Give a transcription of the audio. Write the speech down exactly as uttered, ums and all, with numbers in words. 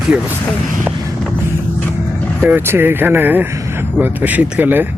কি অবস্থা। এ হচ্ছে এখানে গত শীতকালে।